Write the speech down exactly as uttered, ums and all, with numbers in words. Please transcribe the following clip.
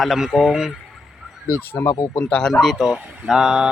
Alam kong beach na mapupuntahan dito na.